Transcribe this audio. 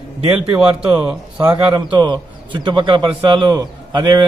DLP వారితో సహకారంతో చుట్టుపక్కల పరిసరాలు అదే.